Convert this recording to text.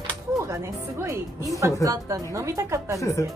方がね、すごいインパクトあったんで飲みたかったんですけど。